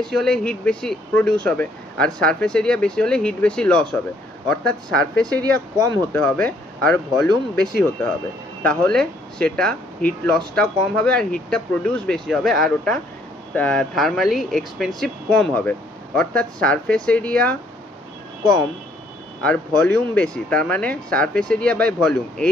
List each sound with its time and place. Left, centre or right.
0.1 s speech: centre
5.3 s speech: centre
6.1 s speech: centre
8.6 s speech: centre
19.4 s speech: centre